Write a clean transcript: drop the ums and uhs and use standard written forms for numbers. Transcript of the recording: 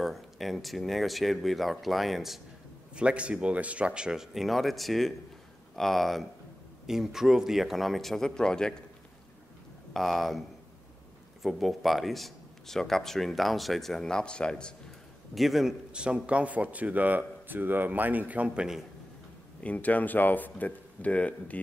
And to negotiate with our clients flexible structures in order to improve the economics of the project for both parties, so capturing downsides and upsides, giving some comfort to the mining company in terms of the